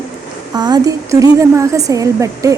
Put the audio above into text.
ஆதி துரிதமாக செயல்பட்டு.